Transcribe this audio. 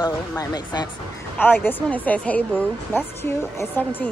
So it might make sense. I like this one. It says, hey boo. That's cute. It's 17.